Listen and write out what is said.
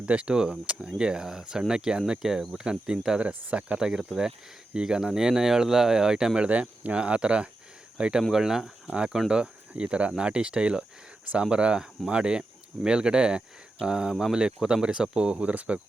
ಇದ್ದಷ್ಟು ಹಂಗೆ ಸಣ್ಣಕ್ಕಿ ಅನ್ನಕ್ಕೆ ಬಿಟ್ಕೊಂಡು ತಿಂತಾಯಿದ್ರೆ ಸಖತ್ತಾಗಿರ್ತದೆ. ಈಗ ನಾನೇನು ಹೇಳ್ದೆ ಐಟಮ್ ಹೇಳಿದೆ, ಆ ಥರ ಐಟಮ್ಗಳನ್ನ ಹಾಕ್ಕೊಂಡು ಈ ಥರ ನಾಟಿ ಸ್ಟೈಲು ಸಾಂಬಾರು ಮಾಡಿ ಮೇಲ್ಗಡೆ ಮಾಮೂಲಿ ಕೊತ್ತಂಬರಿ ಸೊಪ್ಪು ಉದುರಿಸ್ಬೇಕು.